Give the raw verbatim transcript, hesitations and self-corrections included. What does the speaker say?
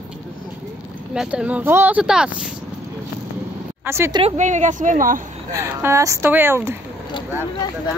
Met een roze tas. Als we terug zijn, we gaan zwemmen. Dat is te wild.